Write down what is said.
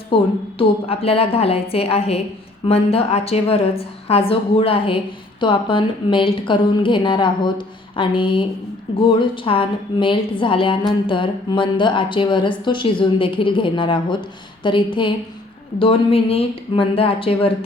Spoon तूप आपल्याला घालायचे आहे. मंद आचेवरच हा जो गूळ आहे तो आपण मेल्ट करून घेणार आहोत आणि गूळ छान मेल्ट झाल्यानंतर मंद आचेवरच तो शिजून देखील घेणार आहोत. तर इथे 2 मिनिट मंद आचेवरती.